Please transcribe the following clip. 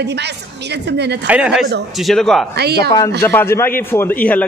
ꯃꯥ ꯆꯨꯝꯃꯤꯔ ꯆꯨꯝꯗꯦꯅ ꯑꯩꯅ ꯉꯁꯥꯏ ꯊꯥꯖꯗꯕꯗꯣ꯫ ꯆꯤꯆꯦꯗꯀꯣ, ꯖꯄꯥꯟꯁꯦ ꯃꯥꯒꯤ ꯐꯣꯟꯗ ꯏꯍꯜꯂꯒ꯫